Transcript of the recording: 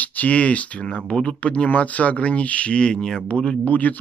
Естественно, будут подниматься ограничения, будет